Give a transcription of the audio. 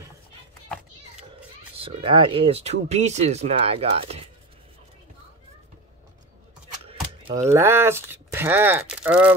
So that is two pieces now I got. Last pack of